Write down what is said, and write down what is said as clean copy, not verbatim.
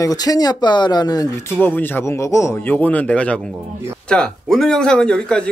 이거 체니 아빠라는 유튜버 분이 잡은 거고, 요거는 내가 잡은 거고. 자, 오늘 영상은 여기까지.